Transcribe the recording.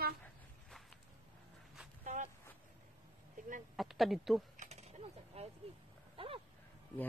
Tara. Tignan. Ato ta dito. Ano sa? Ah, sige. Tara.